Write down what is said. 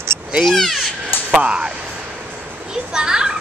Age 5. You 5?